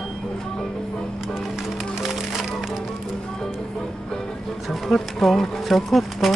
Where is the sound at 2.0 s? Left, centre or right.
Centre.